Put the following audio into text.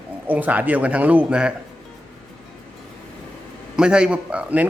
องศาเดียวกันทั้งรูปนะฮะ ไม่ใช่ว่าเน้น